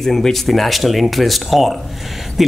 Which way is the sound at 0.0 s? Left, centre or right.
Centre.